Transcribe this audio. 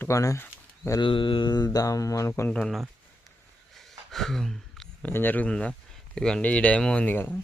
పట్టుకొని వెళ్దాం అనుకుంటున్నా. ఏం జరుగుతుందో ఇదిగోండి, ఈ డైమో ఉంది కదా.